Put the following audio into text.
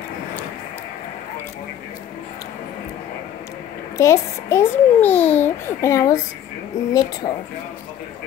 This is me when I was little.